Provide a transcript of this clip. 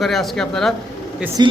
আজকে আপনারা এই।